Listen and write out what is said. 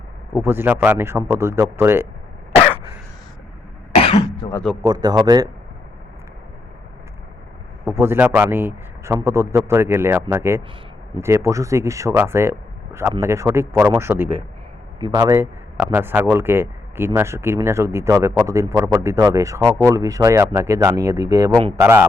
উপজেলা প্রাণী সম্পদ অধিদপ্তরে যোগাযোগ করতে হবে। উপজেলা প্রাণী সম্পদ অধিদপ্তরে গেলে আপনাকে যে পশু চিকিৎসক আছে আপনাকে সঠিক পরামর্শ দিবে, কিভাবে আপনার ছাগলকে কৃমিনাশক দিতে হবে, কতদিন পর পর দিতে হবে, সকল বিষয়ে আপনাকে জানিয়ে দিবে এবং তারা।